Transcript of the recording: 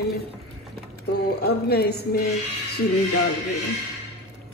तो अब मैं इसमें चीनी डाल रही हूँ।